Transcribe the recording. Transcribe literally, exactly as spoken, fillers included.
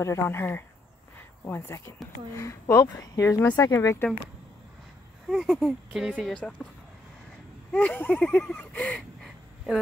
Put it on her. One second. Well, here's my second victim. Can you see yourself? And